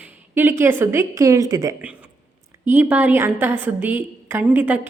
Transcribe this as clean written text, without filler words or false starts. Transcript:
ಇಳಿಕೆಯ ಸುದ್ದಿ ಕೇಳ್ತಿದೆ. ಈ ಬಾರಿ ಅಂತಹ ಸುದ್ದಿ ಖಂಡಿತ.